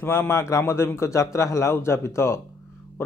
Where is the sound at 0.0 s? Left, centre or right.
Left.